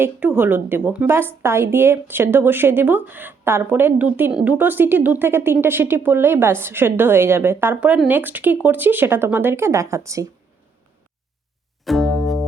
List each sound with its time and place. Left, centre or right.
0.0 s a woman's voice: centre
11.9 s music: centre